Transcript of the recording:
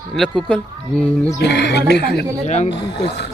ఇంట్లో కుక్కలు.